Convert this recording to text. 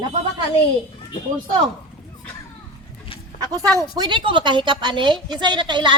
Napabaka ni Pulso. Ako sang pwede ko makahikap ani? Kinsay nakaila?